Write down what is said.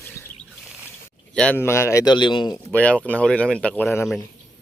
Yan mga ka-idol, yung bayawak na huli namin, pakuha namin.